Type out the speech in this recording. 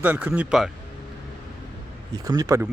일단 금리빨. 이 금리빨이.